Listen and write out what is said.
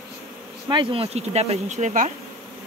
Mais um aqui que dá pra gente levar.